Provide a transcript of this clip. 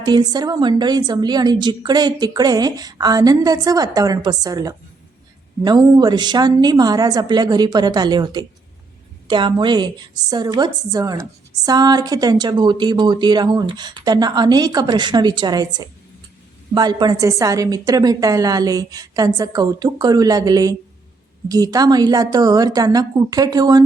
सर्व मंडळी जमली आणि जिकडे तिकडे आनंदाचं वातावरण पसरलं. 9 वर्षांनी महाराज आपल्या घरी परत आले होते. त्यामुळे सर्वच जण सारखे त्यांच्या भोवती भोवती राहून त्यांना अनेक प्रश्न विचारायचे. बालपणचे सारे मित्र भेटायला आले, त्यांचं कौतुक करू लागले. गीता मैला तर त्यांना कुठे ठेवून.